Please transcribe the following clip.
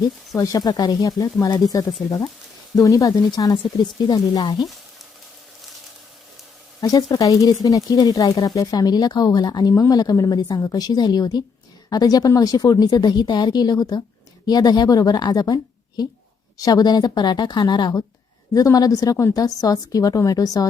सो अशा प्रकारे हे आपलं तुम्हाला दिसत असेल बघा, दोन्ही बाजूने छान असं क्रिस्पी झालेलं आहे. अशाच प्रकारे ही रेसिपी नक्की घरी ट्राय करा, आपल्या फॅमिलीला खाऊ घाला आणि मग मला कमेंटमध्ये सांगा कशी झाली होती. आता जे आपण मगाशी फोडणीचं दही तयार केलं होतं, या दह्याबरोबर आज आपण हे साबुदाण्याचा पराठा खाणार आहोत. जर तुम्हाला दुसरा कोणता सॉस किंवा टोमॅटो सॉस.